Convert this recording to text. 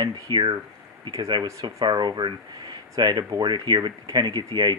End here because I was so far over, and so I had to board it here, but kind of get the idea.